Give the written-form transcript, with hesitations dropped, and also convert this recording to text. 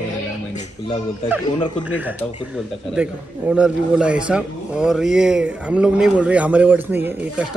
मैंने खुला बोलता है, ओनर खुद नहीं खाता, वो खुद बोलता खराब। देखो, ओनर भी बोला ऐसा और ये हम लोग नहीं बोल रहे, हमारे वर्ड्स नहीं है ये। कस्टमर।